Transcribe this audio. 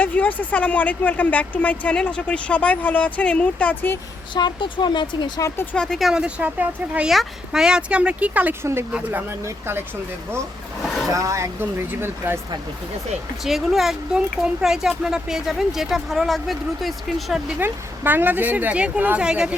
Viewers, আসসালামু আলাইকুম, welcome back to my channel. আশা করি সবাই ভালো আছেন। এই মুহূর্তে আছি সার্থ ছোঁয়া ম্যাচিংয়ে। সার্থ ছোঁয়া থেকে আমাদের সাথে আছে ভাইয়া। ভাইয়া, আজকে আমরা কি কালেকশন দেখবো এগুলো? আমরা নেট কালেকশন দেখবো, যা একদম রিজনেবল প্রাইস থাকবে, ঠিক আছে? যেগুলো একদম কম প্রাইসে আপনারা পেয়ে যাবেন। যেটা ভালো লাগবে দ্রুত স্ক্রিনশট দিবেন। বাংলাদেশের যে কোনো জায়গা থেকে।